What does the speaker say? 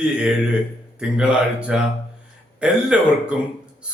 7 തിങ്കളാഴ്ച. എല്ലാവർക്കും.